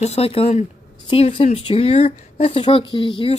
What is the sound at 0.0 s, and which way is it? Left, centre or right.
Speech, left.